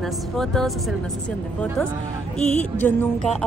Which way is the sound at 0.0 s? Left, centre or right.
Centre.